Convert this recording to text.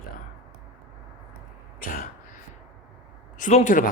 자, 수동태로.